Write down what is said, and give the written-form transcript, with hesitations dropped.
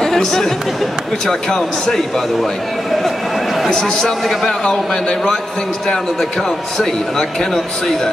Which I can't see, by the way. This is something about old men, they write things down that they can't see, and I cannot see that.